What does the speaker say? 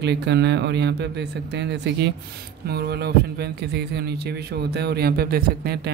Click करना है। और यहाँ पे आप देख सकते हैं जैसे कि मोर वाला ऑप्शन फ्रेंड्स किसी किसी के नीचे भी शो होता है। और यहाँ पे आप देख सकते हैं।